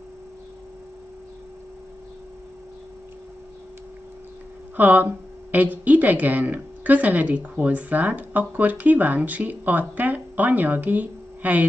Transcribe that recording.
Ha egy idegen közeledik hozzád, akkor kíváncsi a te anyagi helyzeted.